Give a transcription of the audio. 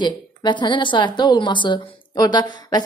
Vətənin əsarətdə olması, orada.